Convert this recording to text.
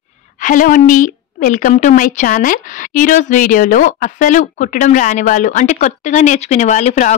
Hello అండి, welcome to my channel. ఈరోజు వీడియోలో అస్సలు కుట్టడం రాని వాళ్ళు, అంటే కొత్తగా నేర్చుకునే వాళ్ళు ఫ్రాక్